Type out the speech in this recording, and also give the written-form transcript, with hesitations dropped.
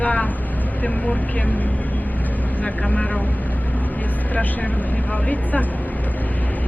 Za tym murkiem, za kamerą jest strasznie ruchliwa ulica.